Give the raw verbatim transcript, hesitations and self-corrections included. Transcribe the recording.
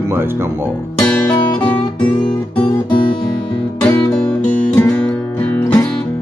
Much no more.